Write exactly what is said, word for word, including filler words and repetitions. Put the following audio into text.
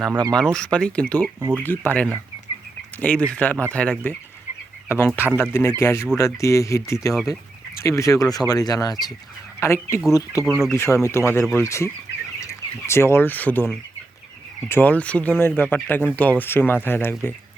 আমরা মানুষ পারি কিন্তু মুরগি পারে না, এই বিষয়টা মাথায় রাখবে। এবং ঠান্ডার দিনে গ্যাস বুডার দিয়ে হিট দিতে হবে, এই বিষয়গুলো সবারই জানা আছে। আরেকটি গুরুত্বপূর্ণ বিষয় আমি তোমাদের বলছি, জল শোধন। জল শোধনের ব্যাপারটা কিন্তু অবশ্যই মাথায় রাখবে।